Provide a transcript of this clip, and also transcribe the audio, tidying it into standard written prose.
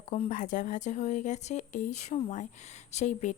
এরকম ভাজা ভাজা হয়ে গেছে। এই সময় সেই।